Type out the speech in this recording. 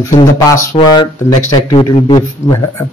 Fill the password. The next activity will be